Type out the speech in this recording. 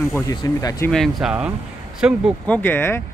곳이 있습니다. 지명상 성북고개.